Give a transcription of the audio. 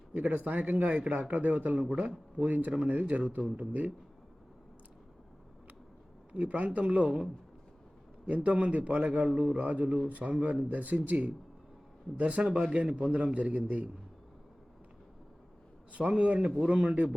ఇక్కడ స్థానికంగా ఇక్కడ అక్క దేవతలను కూడా పూజించడం అనేది జరుగుతూ ఉంటుంది. ఈ ప్రాంతంలో ఎంతోమంది పాలెగాళ్ళు, రాజులు స్వామివారిని దర్శించి దర్శన భాగ్యాన్ని పొందడం జరిగింది. స్వామివారిని పూర్వం నుండి.